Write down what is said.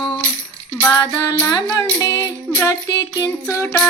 బాధల నుండి బ్రతికించుట.